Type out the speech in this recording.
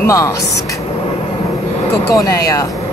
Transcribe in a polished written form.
Mask. Gorgoneia.